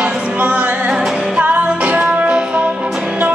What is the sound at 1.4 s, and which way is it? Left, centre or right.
Music, right.